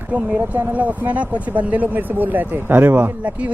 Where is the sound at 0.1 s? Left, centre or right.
Right.